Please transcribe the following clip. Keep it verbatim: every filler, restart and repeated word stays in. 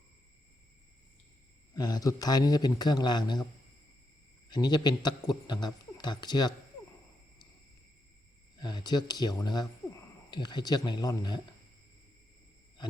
สุดท้ายนี้จะเป็นเครื่องรางนะครับ อันนี้จะเป็นตะกรุดนะครับถักเชือก เชือกเขียวนะครับ คล้ายเชือกไนล่อนนะฮะ